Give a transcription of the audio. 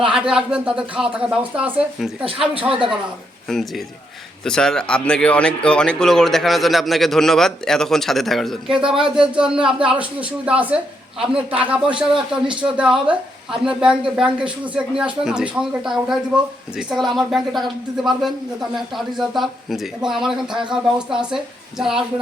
হাটে আসবেন, তাদের খাওয়া থাকার ব্যবস্থা আছে, তার সার্বিক সহায়তা করা হবে। জি জি। তো স্যার, আপনাকে অনেকগুলো গরু দেখানোর জন্য আপনাকে ধন্যবাদ এতক্ষণ সাথে থাকার জন্য। ক্রেতা ভাইদের জন্য আপনি আরও সুযোগ সুবিধা আছে, আপনার টাকা পয়সারও একটা নিশ্চয় দেওয়া হবে। আপনার ব্যাংকে শুধু চেক নিয়ে আসবেন, আমি সঙ্গে করে টাকা উঠাই দিব। ইচ্ছা করলে আমার ব্যাংকে টাকা দিতে পারবেন, যেহেতু আমি একটা আর্টিস্ট এবং আমার এখানে থাকা খাওয়ার ব্যবস্থা আছে। যারা আসবেন।